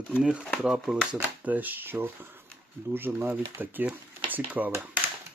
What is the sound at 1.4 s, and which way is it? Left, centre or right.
Speech, right.